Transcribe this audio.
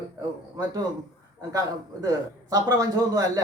മറ്റും ഇത് സപ്രപഞ്ചമൊന്നും അല്ല.